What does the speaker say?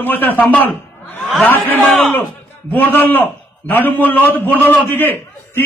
మోసిన స్తంభాలు రాత్రి బురదల్లో నడుము లోతు బురదలో దిగి.